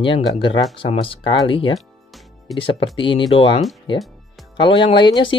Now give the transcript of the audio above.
Nggak gerak sama sekali ya. Jadi seperti ini doang ya. Kalau yang lainnya sih